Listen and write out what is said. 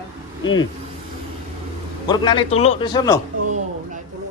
Murag na ni tulo di sir no. Oo, oh, naitulo.